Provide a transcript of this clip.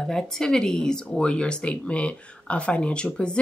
Activities or your statement of financial position.